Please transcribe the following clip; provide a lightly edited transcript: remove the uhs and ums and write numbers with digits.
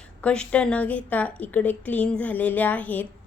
कष्ट न घेता इकडे क्लीन झालेले आहेत.